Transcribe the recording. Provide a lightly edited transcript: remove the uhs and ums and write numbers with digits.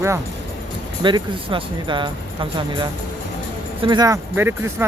메리 크리스마스입니다. 감사합니다. 스미상 메리 크리스마스.